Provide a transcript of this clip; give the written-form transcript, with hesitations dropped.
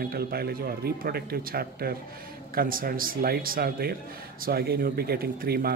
Biology or reproductive chapter concerned slides are there. So again you will be getting 3 marks.